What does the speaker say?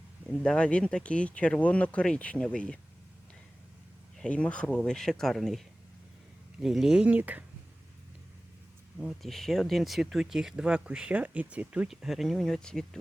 Да, він такий червоно-коричневий. Ще й махровий, шикарний лілейник. От іще один цвітуть, їх два куща і цвітуть, гарнюньо цвітуть.